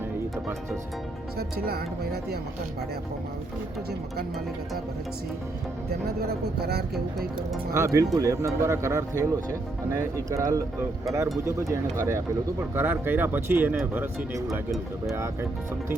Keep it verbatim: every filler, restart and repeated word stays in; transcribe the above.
એ તપાસ થશે. સાહેબ, છેલ્લા આઠ મહિનાથી આ મકાન ભાડે આપવામાં આવ્યું હતું, તો જે મકાન માલિક હતા ભરતસિંહ, તેમના દ્વારા કોઈ કરાર કે એવું કંઈ કરવામાં આવ્યું? હા, બિલકુલ, એમના દ્વારા કરાર થયેલો છે અને એ કરાર કરાર મુજબ જ એણે ભાડે આપેલું હતું. પણ કરાર કર્યા પછી એને ભરતસિંહને એવું લાગેલું કે ભાઈ, આ કંઈક સમથિંગ.